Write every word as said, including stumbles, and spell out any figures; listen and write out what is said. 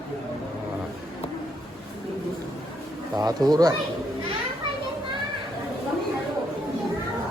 สาธุด้วย